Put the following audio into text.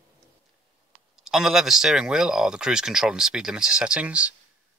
On the leather steering wheel are the cruise control and speed limiter settings.